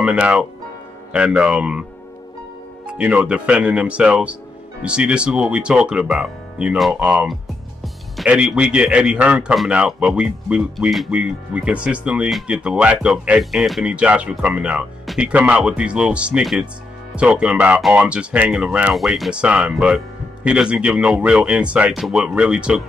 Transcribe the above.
Coming out and, you know, defending themselves. You see, this is what we're talking about. You know, we get Eddie Hearn coming out, but we consistently get the lack of Anthony Joshua coming out. He come out with these little snippets talking about, oh, I'm just hanging around waiting to sign, but he doesn't give no real insight to what really took